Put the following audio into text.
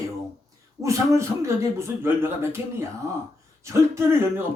우상을 섬겨도 무슨 열매가 맺겠느냐? 절대로 열매가.